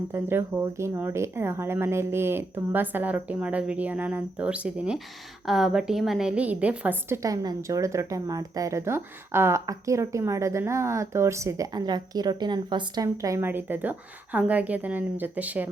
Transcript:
ಅಂತಂದರೆ ಹೋಗಿ ನೋಡಿ. ಹಳೆ ಮನೆಯಲ್ಲಿ ತುಂಬ ಸಲ ರೊಟ್ಟಿ ಮಾಡೋ ವಿಡಿಯೋನ ನಾನು ತೋರಿಸಿದ್ದೀನಿ. ಬಟ್ ಈ ಮನೆಯಲ್ಲಿ ಇದೇ ಫಸ್ಟ್ ಟೈಮ್ ನಾನು ಜೋಳದ ರೊಟ್ಟಿ ಮಾಡ್ತಾ ಇರೋದು. ಅಕ್ಕಿ ರೊಟ್ಟಿ ಮಾಡೋದನ್ನು ತೋರಿಸಿದ್ದೆ. ಅಂದರೆ ಅಕ್ಕಿ ರೊಟ್ಟಿ ನಾನು first time try ಮಾಡಿದ್ದದು. ಹಾಗಾಗಿ ಅದನ್ನು ನಿಮ್ಮ ಜೊತೆ ಶೇರ್.